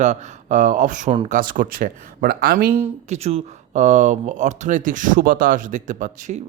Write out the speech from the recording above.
একটা অপশন কাজ করছে। বাট আমি কিছু অর্থনৈতিক সুবাতাস দেখতে পাচ্ছি।